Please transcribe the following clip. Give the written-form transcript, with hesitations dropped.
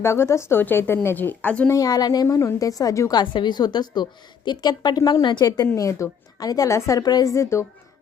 बघत असतो चैतन्याची. अजूनही आला नाही म्हणून त्याचा जीव कासावीस होत असतो. तितक्यात पाठीमागनं चैतन्य येतो आणि त्याला सरप्राईज देतो.